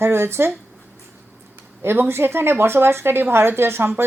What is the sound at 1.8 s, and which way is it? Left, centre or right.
Speech, right.